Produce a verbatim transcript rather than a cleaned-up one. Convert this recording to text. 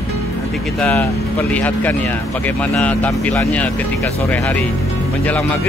Nanti kita perlihatkan ya bagaimana tampilannya ketika sore hari menjelang maghrib.